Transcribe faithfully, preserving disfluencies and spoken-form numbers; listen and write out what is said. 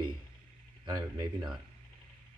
Uh, maybe not.